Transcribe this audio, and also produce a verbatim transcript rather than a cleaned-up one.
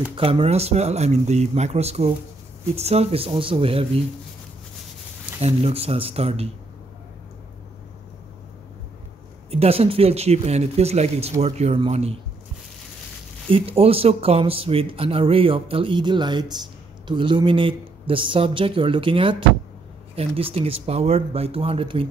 The camera as well, I mean the microscope itself is also heavy and looks uh, sturdy. It doesn't feel cheap and it feels like it's worth your money. It also comes with an array of L E D lights to illuminate the subject you're looking at, and this thing is powered by two hundred twenty.